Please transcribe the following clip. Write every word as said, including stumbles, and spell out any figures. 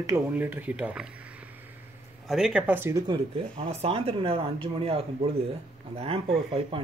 One litre heat ஆகும். அதே capacity இதுக்கும் இருக்குது. ஆனால் சாயந்தர நேரம் அஞ்சு மணி ஆகும்பொழுது அந்த amp hour five point.